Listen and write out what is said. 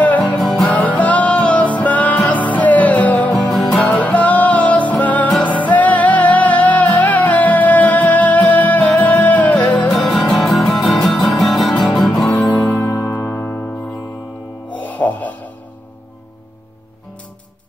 I lost myself. I lost myself.